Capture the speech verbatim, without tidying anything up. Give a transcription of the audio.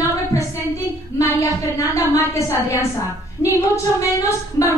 Not representing María Fernanda Márquez Adrianza, ni mucho menos.